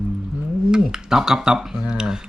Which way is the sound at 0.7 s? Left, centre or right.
Centre.